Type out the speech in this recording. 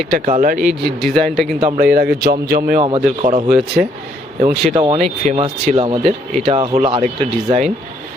একটা কালার। এই ডিজাইনটা কিন্তু আমরা এর আগে জমজমেও আমাদের করা হয়েছে এবং সেটা অনেক ফেমাস ছিল আমাদের। এটা হলো আরেকটা ডিজাইন।